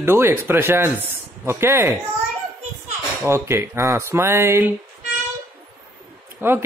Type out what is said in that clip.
Do expressions. Okay? Okay. Smile. Okay.